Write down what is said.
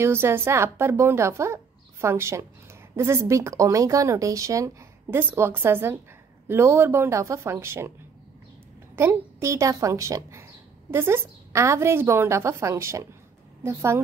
Used as a upper bound of a function. This is big omega notation. This works as a lower bound of a function. Then theta function. This is average bound of a function. The function.